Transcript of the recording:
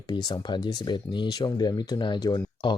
ปี 2021 นี้ช่วงเดือนมิถุนายน ออก